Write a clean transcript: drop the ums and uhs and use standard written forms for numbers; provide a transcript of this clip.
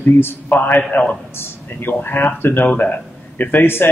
These five elements, and you'll have to know that. If they say